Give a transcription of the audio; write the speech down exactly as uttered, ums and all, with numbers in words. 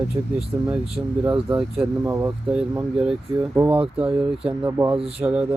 Gerçekleştirmek için biraz daha kendime vakit ayırmam gerekiyor. Bu vakti ayırırken de bazı şeylerden